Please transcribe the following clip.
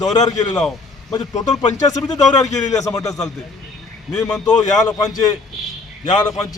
दौऱ्यावर गेलेलो आहो. म्हणजे टोटल पंचायत समिती दौऱ्यावर गेलेली असं म्हटलं चालते. मी म्हणतो या लोकांचे.